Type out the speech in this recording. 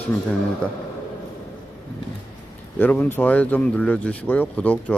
됩니다. 여러분 좋아요 좀 눌러주시고요. 구독, 좋아요.